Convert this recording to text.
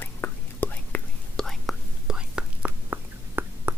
Blankly, blankly, blankly, blankly.